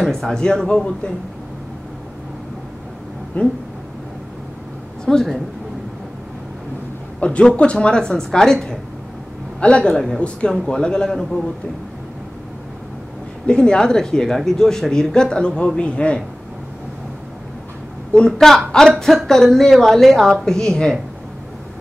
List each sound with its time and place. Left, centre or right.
0.0 s speech: centre
3.4 s speech: left
5.0 s speech: centre
7.2 s speech: left
13.5 s speech: centre
18.1 s speech: centre